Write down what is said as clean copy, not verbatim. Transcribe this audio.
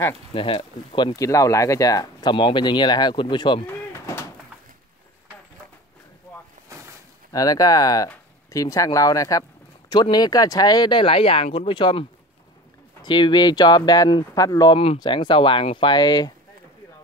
นะฮะคนกินเหล้าหลายก็จะสมองเป็นอย่างนี้แหละฮะคุณผู้ชม แล้วก็ ทีมช่างเรานะครับ ชุดนี้ก็ใช้ได้หลายอย่างคุณผู้ชม ทีวีจอแบนพัดลมแสงสว่างไฟ